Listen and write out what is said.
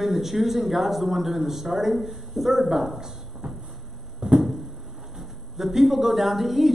The choosing, God's the one doing the starting. Third box. The people go down to Egypt.